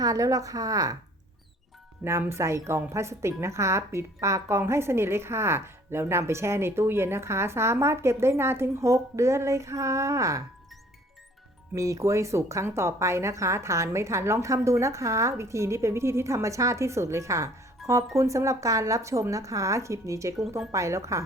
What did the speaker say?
านแล้วล่ะค่ะ นำใส่กล่องพลาสติกนะคะ ปิดปากกล่องให้สนิทเลยค่ะ แล้วนำไปแช่ในตู้เย็นนะคะ สามารถเก็บได้นานถึง 6 เดือนเลยค่ะ มีกล้วยสุกครั้งต่อไปนะคะ ทานไม่ทันลองทำดูนะคะ วิธีนี้เป็นวิธีที่ธรรมชาติที่สุดเลยค่ะ ขอบคุณสำหรับการรับชมนะคะ คลิปนี้เจ๊กุ้งต้องไปแล้วค่ะ